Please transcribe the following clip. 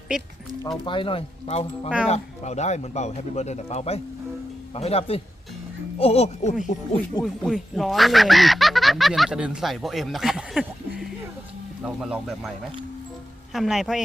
ปิด เป่าไฟหน่อย เป่าเป่าให้ดับ เป่าได้เหมือนเป่า Happy Birthday แต่เป่าไป เป่าให้ดับสิ โอ้โหโอ้โห อุ้ยอุ้ยอุ้ยร้อนเลย น้ำเทียนกระเด็นใส่พ่อเอ็มนะครับ เรามาลองแบบใหม่ไหม ทำอะไรพ่อเ